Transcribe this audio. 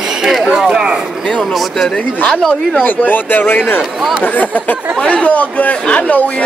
He don't know what that is. I know he don't, bought that right now. But it's all good. I know he.